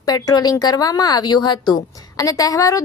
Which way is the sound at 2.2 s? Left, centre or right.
Left.